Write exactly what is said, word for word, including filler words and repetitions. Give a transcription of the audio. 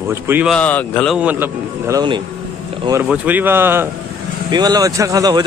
भोजपुरी बा घलो मतलब घलो नहीं, और भोजपुरी बा भी मतलब अच्छा खासा हो।